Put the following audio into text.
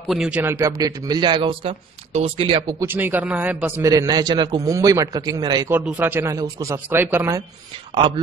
आपको new channel पे update मिल जाएगा उसका। तो उसके लिए आपको कुछ नहीं करना है, बस मेरे नए चैनल को मुंबई मटका किंग, मेरा एक और दूसरा चैनल है, उसको सब्सक्राइब करना है। आप।